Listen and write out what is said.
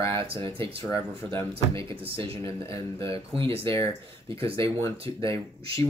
Rats, and it takes forever for them to make a decision, and the queen is there because she.